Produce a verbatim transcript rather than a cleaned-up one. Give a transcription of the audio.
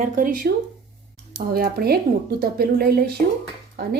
કરીશું. હવે આપણે એક મોટું તપેલું લઈ લઈશું અને